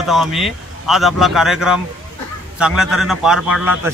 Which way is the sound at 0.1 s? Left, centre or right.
Centre.